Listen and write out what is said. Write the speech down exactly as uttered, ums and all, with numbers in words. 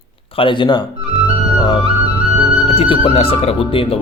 ಕಾಲೇಜಿನ ಆ, ಅತಿಥಿ ಉಪನ್ಯಾಸಕರ ಹುದ್ದೆಯಿಂದ.